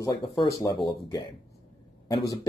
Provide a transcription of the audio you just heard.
Was like the first level of the game. And it was a